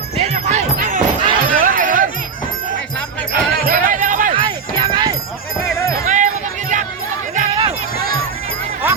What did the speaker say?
เดินไป ไม่ซ้ำไม่ไป ไปไปไป ไป ไปไม่ต้องกินยักไม่ต้องกินยักแล้ว